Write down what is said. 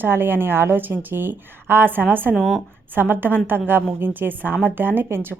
అని ఆలోచించి ఆ సమస్యను సమర్థవంతంగా ముగించే సామర్థ్యాన్ని పెంచుకోవాలి.